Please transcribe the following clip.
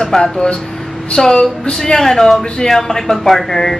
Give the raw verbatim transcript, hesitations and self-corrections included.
Sapatos. So, gusto niya ano, gusto niya makipag-partner.